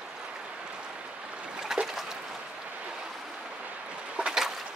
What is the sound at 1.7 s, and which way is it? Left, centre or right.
Trickle, centre.